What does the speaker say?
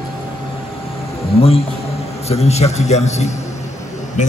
Muy Serigne Cheikh Tidiane Sy.